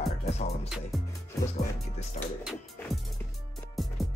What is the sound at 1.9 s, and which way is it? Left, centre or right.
Speech, centre.